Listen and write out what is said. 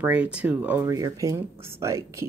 Braid too over your pinks, like keep.